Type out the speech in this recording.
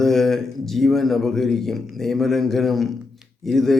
അത് ജീവൻ അപഹരിക്കും. നിയമലംഘനം.